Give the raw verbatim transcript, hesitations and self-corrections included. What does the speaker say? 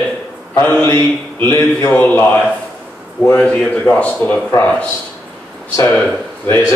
Only live your life worthy of the gospel of Christ. So there's